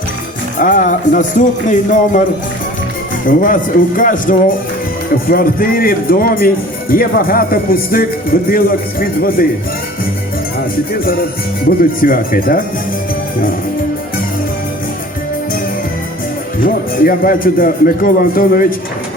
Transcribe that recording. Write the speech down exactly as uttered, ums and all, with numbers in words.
А наступний номер у вас у кожного в квартирі, в домі є багато пустих бутилок з-під води. А ті зараз будуть цвяхи, так? А. Ну, я бачу, да, Микола Антонович.